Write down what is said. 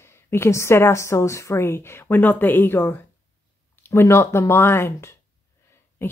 We can set ourselves free. We're not the ego. We're not the mind.